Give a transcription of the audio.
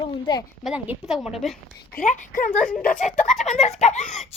여러분들 만약 예쁘다고 말하면 그래? 그럼 너 진짜 똑같이 만들어줄게.